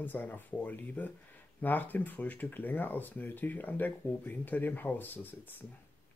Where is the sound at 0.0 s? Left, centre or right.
Left.